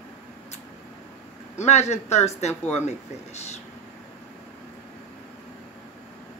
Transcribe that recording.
Imagine thirsting for a McFish.